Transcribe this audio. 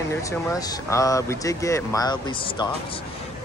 Didn't do too much. We did get mildly stopped.